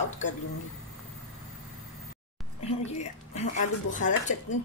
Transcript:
Out कर लूँगी। ये आलू बुखारा चटनी।